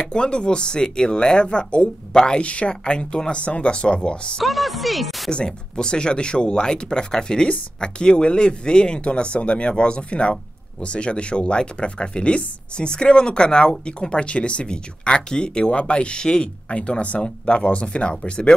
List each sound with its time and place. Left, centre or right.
0.0 s speech: left
2.4 s speech: left
2.7 s speech: left
4.4 s a sound: centre
5.3 s speech: left